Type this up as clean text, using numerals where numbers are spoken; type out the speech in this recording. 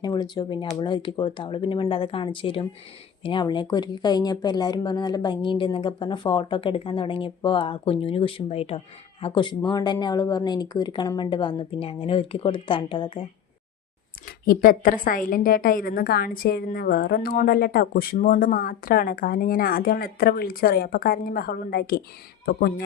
വിളിച്ചു. പിന്നെ അവളെ ഒരുക്കി കൊടുത്തു. അവൾ പിന്നെ മിണ്ടാതെ കാണിച്ചു തരും. പിന്നെ അവളെയൊക്കെ ഒരുക്കി കഴിഞ്ഞപ്പോൾ എല്ലാവരും പറഞ്ഞു നല്ല ഭംഗിയുണ്ട് എന്നൊക്കെ പറഞ്ഞ് ഫോട്ടോ ഒക്കെ എടുക്കാൻ തുടങ്ങിയപ്പോൾ ആ കുഞ്ഞുവിന് കുശുമ്പായിട്ടോ. ആ കുശുമ്പ് കൊണ്ട് തന്നെ അവൾ പറഞ്ഞു എനിക്ക് ഒരുക്കണം വേണ്ടി വന്നു. പിന്നെ അങ്ങനെ ഒരുക്കി കൊടുത്താണ് കേട്ടോ അതൊക്കെ. ഇപ്പം എത്ര സൈലന്റായിട്ടാണ് ഇരുന്ന് കാണിച്ചു തരുന്നത്, വേറൊന്നും കൊണ്ടല്ല കേട്ടോ, കുശുമ്പ് കൊണ്ട് മാത്രമാണ്. കാരണം ഞാൻ ആദ്യം അവളെ എത്ര വിളിച്ചറിയാം, അപ്പോൾ കരഞ്ഞ് ബഹളം ഉണ്ടാക്കി. അപ്പോൾ കുഞ്ഞ്.